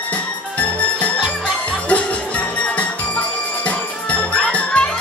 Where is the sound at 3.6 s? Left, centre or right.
Left.